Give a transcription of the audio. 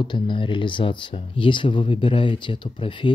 На реализацию. Если вы выбираете эту профессию,